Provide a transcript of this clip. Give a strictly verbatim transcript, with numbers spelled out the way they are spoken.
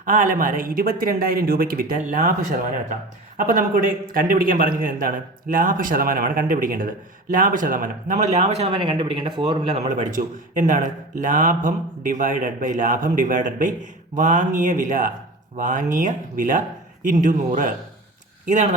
ആ അലമാര ഇരുപത്തിരണ്ടായിരം രൂപയ്ക്ക് വിറ്റാൽ ലാഭ ശതമാനം എത്ര? അപ്പോൾ നമുക്കിവിടെ കണ്ടുപിടിക്കാൻ പറഞ്ഞിരിക്കുന്നത് എന്താണ്? ലാഭ ശതമാനമാണ് കണ്ടുപിടിക്കേണ്ടത്. ലാഭ ശതമാനം, നമ്മൾ ലാഭ ശതമാനം കണ്ടുപിടിക്കേണ്ട ഫോർമുല നമ്മൾ പഠിച്ചു. എന്താണ്? ലാഭം ഡിവൈഡഡ് ബൈ ലാഭം ഡിവൈഡഡ് ബൈ വാങ്ങിയ വില, വാങ്ങിയ വില ഇൻറ്റു നൂറ്. ഇതാണ്.